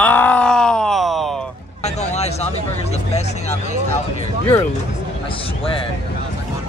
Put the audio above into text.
Oh! I'm not gonna lie, Zombie Burger is the best thing I've eaten out here. I swear.